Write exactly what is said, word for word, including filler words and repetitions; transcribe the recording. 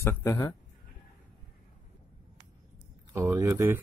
सकते हैं। और ये देख।